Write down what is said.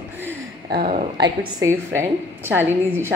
I could say friend, Shalini.